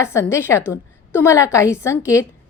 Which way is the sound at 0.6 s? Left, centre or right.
Centre.